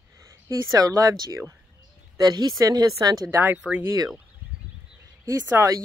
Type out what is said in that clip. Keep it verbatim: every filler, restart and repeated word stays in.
He so loved you that he sent his son to die for you. He saw